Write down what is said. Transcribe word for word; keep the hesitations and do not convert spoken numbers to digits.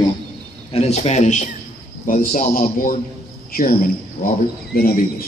And in Spanish by the S A L J A Board Chairman, Robert Benavides.